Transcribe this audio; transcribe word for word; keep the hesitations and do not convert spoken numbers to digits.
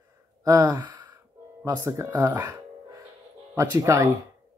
Uh, Masaka, uh, Machikai.